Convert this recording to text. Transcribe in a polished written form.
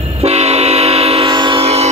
(no speech)